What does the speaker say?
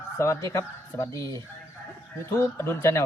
สวัสดีครับ สวัสดี YouTube อดุลชาแนล.